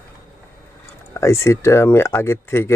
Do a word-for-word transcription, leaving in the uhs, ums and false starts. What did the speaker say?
আইসিটা আমি আগের থেকে।